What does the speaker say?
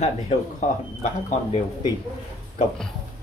Đều con ba con đều tịt cộc.